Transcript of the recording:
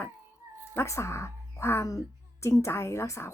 รักษาความจริงใจรักษา